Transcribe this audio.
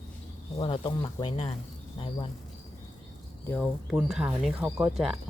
เพราะว่าเราต้องหมักไว้นานหลายวัน เดี๋ยวปูนขาวนี้เขาก็จะ